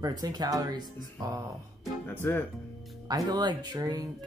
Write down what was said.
Bro, 10 calories is all. That's it. I could like drink.